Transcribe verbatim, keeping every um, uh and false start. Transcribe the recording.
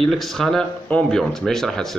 لك سخانه ambiante، ماهيش راح.